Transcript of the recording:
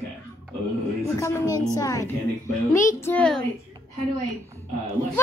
Oh, this is We're coming cool. inside. Titanic boat. Me too. How do I? Left.